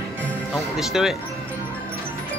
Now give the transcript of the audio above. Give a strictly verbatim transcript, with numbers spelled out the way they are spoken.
Oh, will this do it?